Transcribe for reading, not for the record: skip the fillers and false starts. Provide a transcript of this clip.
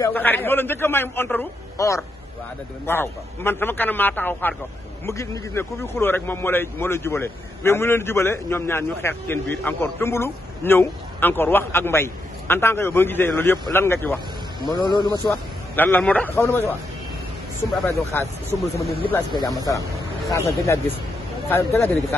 Sa xarit moo la njëkk a may montaru or. Waaw, dëgg la. Waaw, man sama kanam maa taxaw xaar ko, mu gis ñu gis ne ku fi xuloo rek moom moo lay jubale, mais mu leen jubale ñoom ñaar ñu xeex seen biir encore. Tumbulu ñëw encore wax ak Mbay. En tant que yow ba nga gisee loolu yëpp, lan nga ci wax? Mo loolu lu ma si wax. Lan moo tax? Xaw lu ma si wax. Sumb après jox xaalis sumbul sama ñëpp laa si koy jàmm salaam. Xaalis nag gëj naa gis xaalis, gëj naa gis.